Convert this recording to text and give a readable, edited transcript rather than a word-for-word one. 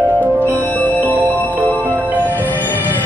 (no speech)